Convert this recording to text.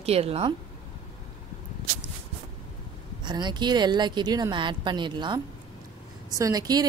கீரலாம். பாருங்கள், கீரை எல்லா கீரையும் நம்ம ஆட் பண்ணிடலாம். ஸோ இந்த கீரை